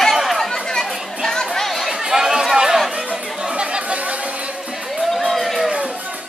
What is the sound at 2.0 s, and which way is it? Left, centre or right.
Chatter, centre.